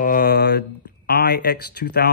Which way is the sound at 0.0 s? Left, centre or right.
Left.